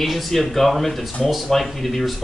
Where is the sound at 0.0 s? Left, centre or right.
Centre.